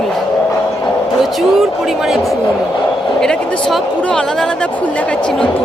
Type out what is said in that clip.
প্রচুর পরিমাণে ফুল। এটা কিন্তু সব পুরো আলাদা আলাদা ফুল দেখাচ্ছি নতুন।